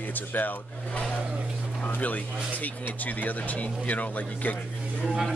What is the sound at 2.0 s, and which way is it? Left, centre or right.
Speech, left.